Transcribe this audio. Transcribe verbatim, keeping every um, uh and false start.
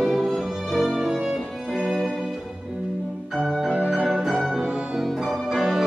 (no speech)